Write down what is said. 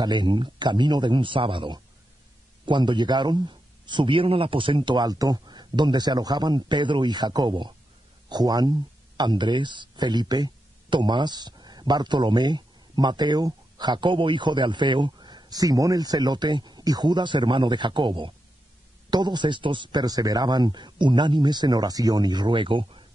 Jerusalén, camino de un sábado. Cuando llegaron, subieron al aposento alto, donde se alojaban Pedro y Jacobo, Juan, Andrés, Felipe, Tomás, Bartolomé, Mateo, Jacobo hijo de Alfeo, Simón el Zelote y Judas hermano de Jacobo. Todos estos perseveraban unánimes en oración y ruego,